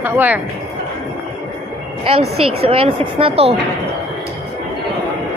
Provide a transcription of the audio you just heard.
Where? L6. O L6 na to.